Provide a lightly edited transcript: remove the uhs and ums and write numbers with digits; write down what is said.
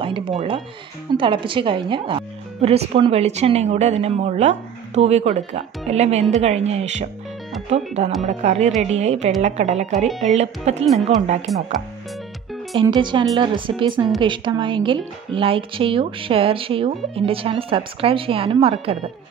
അതിന്റെ മുകളിൽ തിളപ്പിച്ച് കഴിഞ്ഞ് ഒരു സ്പൂൺ വെളിച്ചെണ്ണയും കൂടെ അതിന്റെ മുകളിൽ തൂവി കൊടുക്കുക. എല്ലാം വെന്ത് കഴിഞ്ഞ ശേഷം അപ്പം ഇതാ നമ്മുടെ കറി റെഡിയായി. വെള്ളക്കടലക്കറി എളുപ്പത്തിൽ നിങ്ങൾക്ക് ഉണ്ടാക്കി നോക്കാം. എന്റെ ചാനലിലെ റെസിപ്പീസ് നിങ്ങൾക്ക് ഇഷ്ടമായെങ്കിൽ ലൈക്ക് ചെയ്യൂ, ഷെയർ ചെയ്യൂ, എന്റെ ചാനൽ സബ്സ്ക്രൈബ് ചെയ്യാനും മറക്കരുത്.